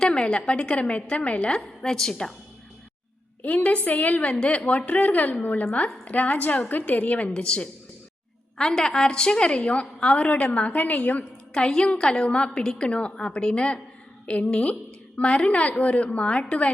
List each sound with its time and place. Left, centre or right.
0.0 s a woman's voice: centre
3.4 s a woman's voice: left
11.5 s a woman's voice: centre